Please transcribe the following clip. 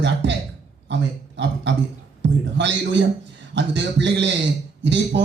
Attack ஆமென் அப்படி அப்படி போயிடும். ஹல்லேலூயா. அந்த தேவ பிள்ளைகளே, இதே.